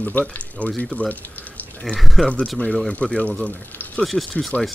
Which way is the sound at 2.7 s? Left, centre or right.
Centre.